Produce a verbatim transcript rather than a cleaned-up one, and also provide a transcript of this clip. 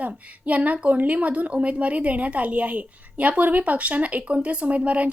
यांना कोंडलीमधून उमेदवारी देण्यात आली आहे. यापूर्वी पक्षानं एकोणतीस उमेदवारांची.